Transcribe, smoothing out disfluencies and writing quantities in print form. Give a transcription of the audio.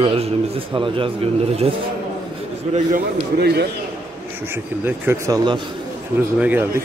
Güvercinimizi salacağız, göndereceğiz. İzmir'e giden var mı? İzmir'e gider. Şu şekilde Köksallar Turizm'e geldik.